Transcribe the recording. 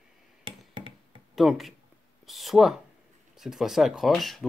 Donc, soit cette fois ça accroche.